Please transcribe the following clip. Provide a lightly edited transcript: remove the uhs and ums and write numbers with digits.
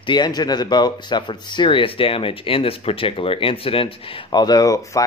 The engine of the boat suffered serious damage in this particular incident, although